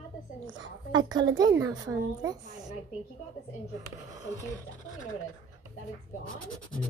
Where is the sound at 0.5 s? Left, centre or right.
Centre.